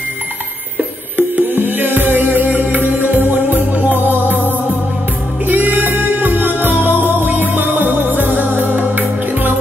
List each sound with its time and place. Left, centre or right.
1.1 s music: right
5.5 s music: right